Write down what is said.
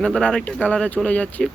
তার আরেকটা কালারে চলে যাচ্ছি।